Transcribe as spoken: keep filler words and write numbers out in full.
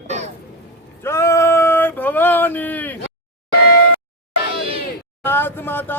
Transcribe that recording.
Jai Bhavani. Bharat Mata.